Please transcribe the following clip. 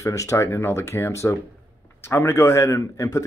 Finish tightening all the cams. So I'm going to go ahead and put the